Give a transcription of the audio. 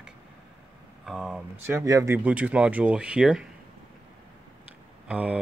So yeah, we have the Bluetooth module here.